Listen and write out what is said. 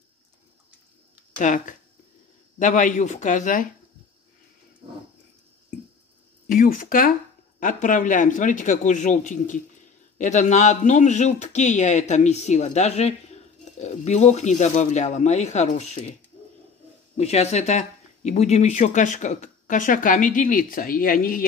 Так, давай юфка, зай. Юфка отправляем. Смотрите, какой желтенький. Это на одном желтке я это месила. Даже белок не добавляла, мои хорошие. Мы сейчас это и будем еще кошаками делиться. И они,